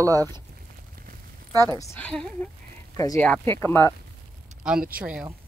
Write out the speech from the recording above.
Of feathers. Because, yeah, I pick them up on the trail.